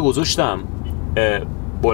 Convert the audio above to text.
گذاشتم.